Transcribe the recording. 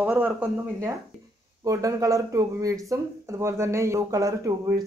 Over വർക്കൊന്നുമില്ല. Golden colour tube ബീഡ്സും അതുപോലെ തന്നെ yellow colour tube.